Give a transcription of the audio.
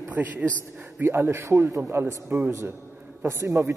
Übrig ist wie alle Schuld und alles Böse. Das immer wieder.